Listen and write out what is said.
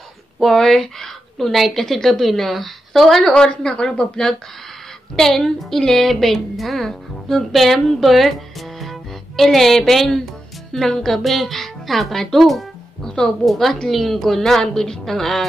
For tonight kasi gabi na. So, ano oras na ako nagpa-vlog? 10:11 na. November 11 ng gabi, Sabado. So, bukas linggo na. Ang bilis ng araw.